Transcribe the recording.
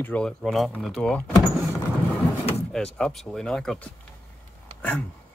Runner on the door is absolutely knackered.